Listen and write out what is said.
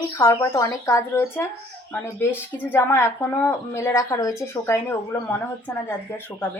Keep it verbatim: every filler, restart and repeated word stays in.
খাওয়ার পরে তো অনেক কাজ রয়েছে, মানে বেশ কিছু জামা এখনও মেলে রাখা রয়েছে, শোকায়নি, ওগুলো মনে হচ্ছে না যে আজকে আর শোকাবে।